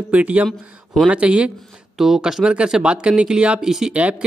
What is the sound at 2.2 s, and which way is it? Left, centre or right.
Speech, centre.